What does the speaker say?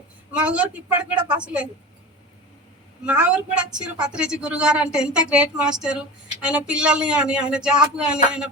మా ఊరికి ఇప్పటికి కూడా బస్సు లేదు. మా ఊరు కూడా వచ్చారు పత్రిజీ గురుగారు అంటే ఎంత గ్రేట్ మాస్టరు. ఆయన పిల్లల్ని కానీ, ఆయన జాబ్ కానీ, ఆయన.